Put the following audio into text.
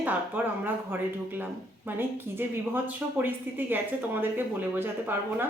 তারপর আমরা ঘরে ঢুকলাম। মানে কি যে বীভৎস পরিস্থিতি গেছে তোমাদেরকে বলে বোঝাতে পারবো না।